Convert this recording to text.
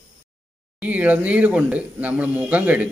ഈ ഇളനീര് കൊണ്ട് നമ്മൾ മുഖം കഴുകുക.